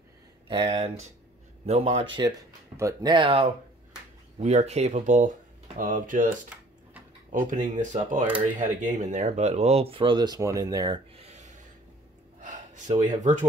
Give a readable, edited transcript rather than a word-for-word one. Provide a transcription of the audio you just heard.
and no mod chip, but now we are capable of just opening this up. Oh, I already had a game in there, but we'll throw this one in there. So we have Virtual